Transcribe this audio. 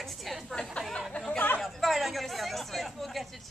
60th birthday in, we'll get the other. Right, on your 60th, we'll get to.